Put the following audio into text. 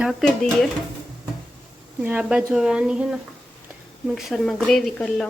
ઢાંકી દઈએ ને આ બાજુ હવે આની હે ને મિક્સરમાં ગ્રેવી કરી લઉં.